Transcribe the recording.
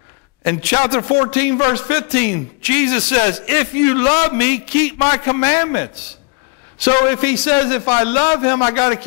In chapter 14, verse 15, Jesus says, if you love me, keep my commandments. So if he says, if I love him, I got to